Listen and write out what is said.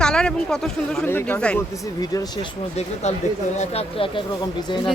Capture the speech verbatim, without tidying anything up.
Colour এবং কত সুন্দর সুন্দর ডিজাইন। বলতেছি ভিডিওর শেষ সময় দেখলে তাহলে দেখতে পাবেন এক একটা এক এক রকম ডিজাইন।